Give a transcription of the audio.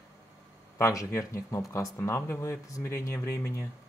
Также верхняя кнопка останавливает измерение времени.